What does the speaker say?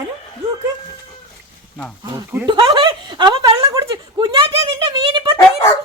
നോക്ക്. അവൻ വെള്ളം കുടിച്ച്. കുഞ്ഞാറ്റേ, നിന്റെ മീനിപ്പോ തീരും.